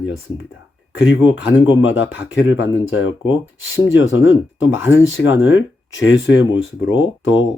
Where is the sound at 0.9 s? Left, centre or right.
Left.